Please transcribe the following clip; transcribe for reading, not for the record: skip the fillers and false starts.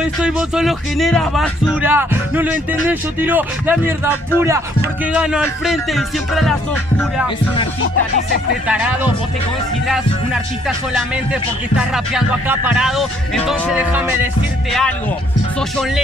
Eso y vos solo generas basura. No lo entendés, yo tiro la mierda pura, porque gano al frente y siempre a las oscuras. Es un artista, dice este tarado. Vos te considerás un artista solamente porque estás rapeando acá parado. Entonces déjame decirte algo. Soy John.